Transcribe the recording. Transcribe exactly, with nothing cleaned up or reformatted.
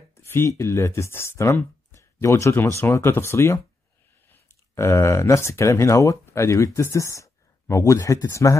في ال testis، تمام. دي برضه شوية رسومات كده تفصيلية. آه نفس الكلام هنا اهوت، ادي rete testis موجود حتة اسمها.